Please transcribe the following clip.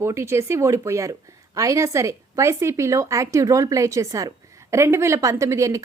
పోటీ చేసి ఓడిపోయారు. అయినా సరే వైసీపీలో active role play చేశారు. 2019 ఎన్నికల్లో.